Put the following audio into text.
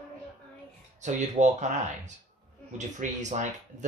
So you'd walk on ice? Would you freeze like the